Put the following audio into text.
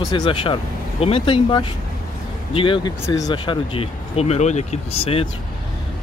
Vocês acharam? Comenta aí embaixo. Diga aí o que vocês acharam de Pomerode aqui do centro.